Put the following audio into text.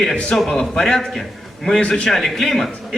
Все было в порядке, мы изучали климат.